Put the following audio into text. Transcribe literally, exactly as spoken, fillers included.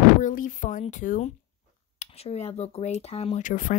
really fun too. I'm sure you have a great time with your friends.